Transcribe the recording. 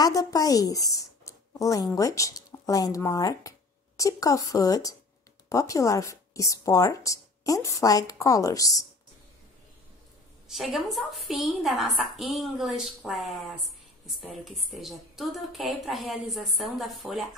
Cada país. Language, landmark, typical food, popular sport and flag colors. Chegamos ao fim da nossa English class. Espero que esteja tudo ok para a realização da folha.